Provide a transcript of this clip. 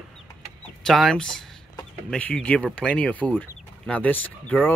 Times. Make sure you give her plenty of food. Now this girl